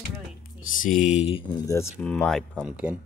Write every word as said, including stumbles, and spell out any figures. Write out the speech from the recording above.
Really see. See, that's my pumpkin.